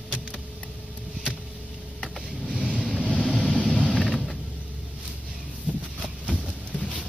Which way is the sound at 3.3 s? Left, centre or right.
Left.